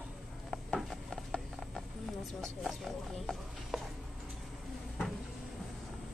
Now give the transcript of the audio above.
That smells so smoky.